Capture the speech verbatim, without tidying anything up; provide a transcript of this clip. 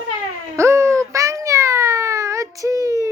오, 빵야! 옳지.